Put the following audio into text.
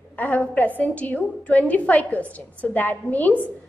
I have present to you 25 questions. So that means